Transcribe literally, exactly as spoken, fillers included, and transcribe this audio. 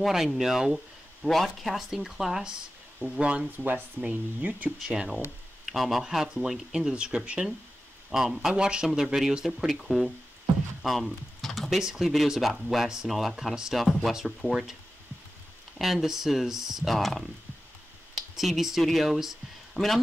What I know, Broadcasting Class runs Wes' main YouTube channel. Um, I'll have the link in the description. Um, I watched some of their videos. They're pretty cool. Um, basically videos about Wes and all that kind of stuff, Wes Report. And this is um, T V Studios. I mean, I'm